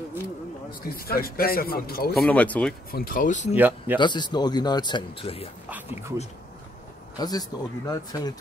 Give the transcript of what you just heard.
Das geht vielleicht besser von draußen. Komm nochmal zurück. Von draußen. Ja. Das ist eine Originalzellentür hier. Ach, wie cool. Das ist eine Originalzellentür.